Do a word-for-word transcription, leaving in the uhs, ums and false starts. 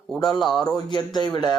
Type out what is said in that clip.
உடல் ஆரோக்கியத்தை விட.